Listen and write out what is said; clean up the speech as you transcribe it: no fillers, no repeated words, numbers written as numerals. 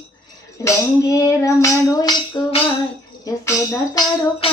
રંગે રમાડો એકવાર જસોદા તારો.